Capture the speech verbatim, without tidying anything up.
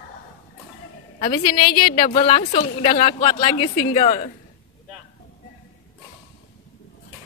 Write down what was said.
Habis ini aja double langsung, udah nggak kuat lagi single.